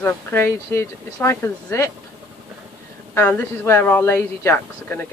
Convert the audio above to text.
I've created, it's like a zip, and this is where our lazyjacks are going to